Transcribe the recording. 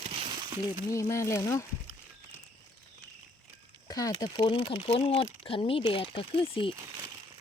เริ่มมีมาแล้วเนาะ ค่ะแต่ฝนคันฝนงดคันมีแดดก็คือสิ